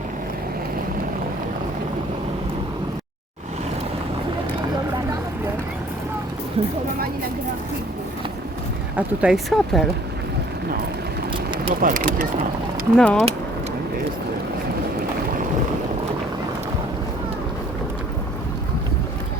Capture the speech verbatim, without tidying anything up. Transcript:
A tutaj jest hotel. No. Tylko parking jest mały. No. No jest tu jakiś.